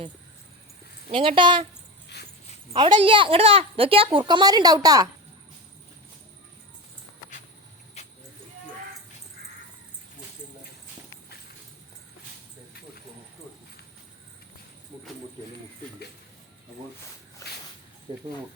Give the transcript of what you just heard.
എങ്ങട്ടാ? അവിടെ ഇല്ല, ഇങ്ങോട്ട് വാ. നോക്കിയാ കുറുക്കന്മാരുണ്ടാവട്ടാ. മുട്ടില്ല. അപ്പോൾ ചെരുപ്പ്.